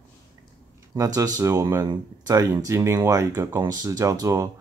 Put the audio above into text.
那这时我们再引进另外一个公式，叫做。